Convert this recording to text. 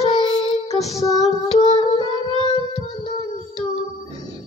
Ka suangtuahna ram thununtu.